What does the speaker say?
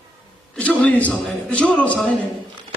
တချို့ကလေးတွေဆောင်ခိုင်းတယ်တချို့တော့ဆောင်ခိုင်းနိုင်တယ်။